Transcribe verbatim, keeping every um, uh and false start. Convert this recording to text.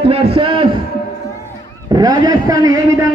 Versus Rajasthan ఏ విధంగా?